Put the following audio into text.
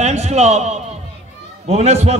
Lions Club Bhubaneswar.